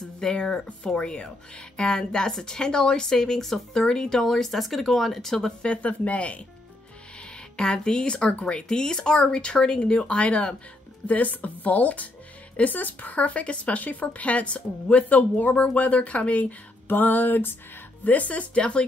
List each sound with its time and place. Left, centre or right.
0.2 s speech: centre
5.6 s speech: left
7.2 s speech: centre; by 17.6 s left
18.0 s speech: left